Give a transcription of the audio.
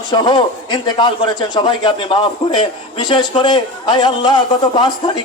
সহ ইন্তেকাল করেছেন, সবাইকে আপনি মাফ করে। বিশেষ করে আয় আল্লাহ, গত 5 তারিখ।